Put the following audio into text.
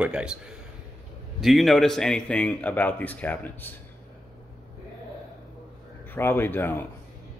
Quick, guys. Do you notice anything about these cabinets? Probably don't.